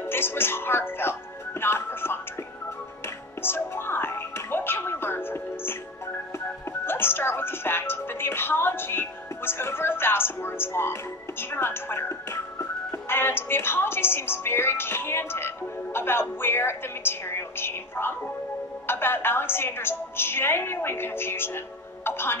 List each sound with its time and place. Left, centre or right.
0.0 s speech: left
3.4 s speech: left
6.9 s speech: left